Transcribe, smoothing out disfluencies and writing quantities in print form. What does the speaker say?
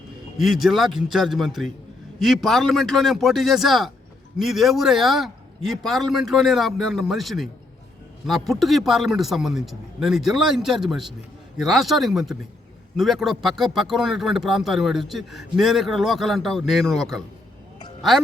ఈ జిల్లాకి ఇన్ఛార్జ్ మంత్రి. ఈ పార్లమెంట్లో నేను పోటీ చేశా. నీదే ఊరయ్యా? ఈ పార్లమెంట్లో నేను మనిషిని, నా పుట్టుక ఈ పార్లమెంట్కి సంబంధించింది. నేను ఈ జిల్లా ఇన్ఛార్జ్ మనిషిని, ఈ రాష్ట్రానికి మంత్రిని. నువ్వెక్కడో పక్కన ఉన్నటువంటి ప్రాంతాన్ని వాడి వచ్చి నేను ఇక్కడ లోకల్ అంటావు. నేను లోకల్. I'm.